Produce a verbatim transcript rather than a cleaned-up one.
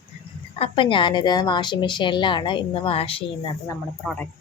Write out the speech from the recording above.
അപ്പം ഞാനിത് വാഷിംഗ് മെഷീനിലാണ് ഇന്ന് വാഷ് ചെയ്യുന്നത് നമ്മുടെ പ്രൊഡക്റ്റ്.